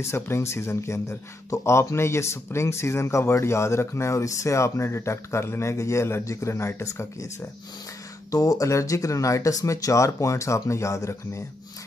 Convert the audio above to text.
Spring season के अंदर। तो आपने ये स्प्रिंग सीज़न का वर्ड याद रखना है और इससे आपने डिटेक्ट कर लेना है कि ये एलर्जिक रिनाइटिस का केस है। तो एलर्जिक रिनाइटिस में 4 पॉइंट्स आपने याद रखने हैं।